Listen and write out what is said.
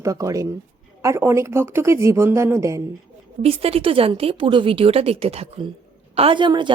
করেন আর অনেক ভক্তকে জীবনদানও দেন। বিস্তারিত জানতে পুরো ভিডিওটা দেখতে থাকুন। আজ আমরা।